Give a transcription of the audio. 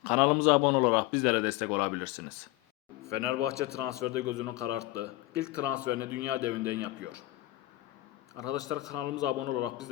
Kanalımıza abone olarak bizlere destek olabilirsiniz. Fenerbahçe transferde gözünü kararttı. İlk transferini dünya devinden yapıyor. Arkadaşlar, kanalımıza abone olarak bizlere